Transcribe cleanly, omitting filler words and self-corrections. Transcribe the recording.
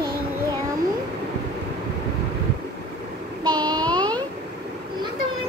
M.